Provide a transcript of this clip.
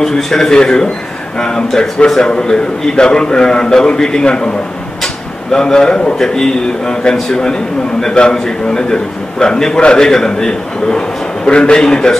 చూసేది వేరు, అంత ఎక్స్పర్ట్స్ ఎవరు లేరు. ఈ డబుల్ బీటింగ్ అంటున్నారు, దాని ద్వారా ఓకే ఈ కన్సీవ్ అని మనం నిర్ధారణ చేయడం అనేది జరుగుతుంది. ఇప్పుడు అన్నీ కూడా అదే కదండి. ఇప్పుడంటే ఇన్ని టెస్ట్.